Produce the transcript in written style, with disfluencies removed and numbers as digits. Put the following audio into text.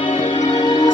(no speech)